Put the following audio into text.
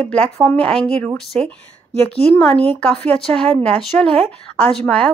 Black form में आएंगे root से। यकीन मानिए काफ़ी अच्छा है, नेचुरल है, आजमाया।